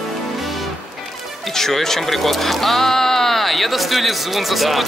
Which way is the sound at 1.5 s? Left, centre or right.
Centre.